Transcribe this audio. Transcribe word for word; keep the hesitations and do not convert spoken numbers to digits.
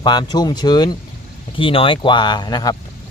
ความชุ่มชื้น ที่น้อยกว่านะครับ